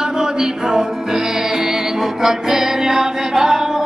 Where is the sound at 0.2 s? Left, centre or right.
Centre.